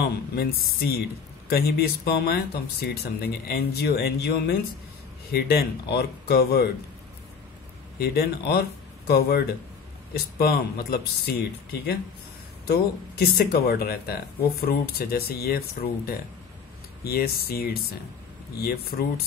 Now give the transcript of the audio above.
Means seed, कहीं भी sperm आए तो हम सीड समझेंगे। Angio, angio means hidden और कवर्ड, हिडन और कवर्ड, स्पर्म मतलब सीड, ठीक है। तो किससे कवर्ड रहता है? वो फ्रूट से, जैसे ये फ्रूट है, ये सीड्स हैं, ये फ्रूट्स।